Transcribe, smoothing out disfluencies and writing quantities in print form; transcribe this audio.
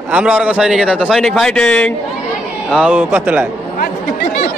हाम्रो अर्को सैनिक यता छ, सैनिक फाइटिङ। कस्तो लाग्यो?